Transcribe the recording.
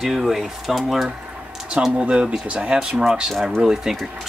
Do a thumbler tumble though, because I have some rocks that I really think are